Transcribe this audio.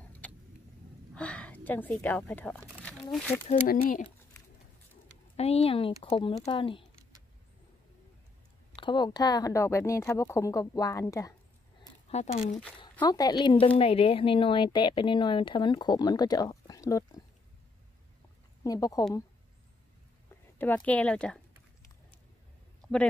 จังซี่ก็เอาไปเถาะ เห็ดผึ้งอันนี้ อันนี้หยังนี่ ขมหรือเปล่านี่ เขาบอกถ้าดอกแบบนี้ถ้าบ่ขมก็หวานจ้ะ เฮาแตะลิ้นเบิ่งได้เด้ น้อยๆ แตะไปน้อยๆ ถ้ามันขมมันก็จะออกรส นี่บ่ขม แต่ว่าแก่แล้วจ้ะ บ่ได้